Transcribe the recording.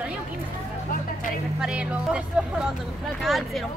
Io cioè, per fare lo stesso cosa con zero.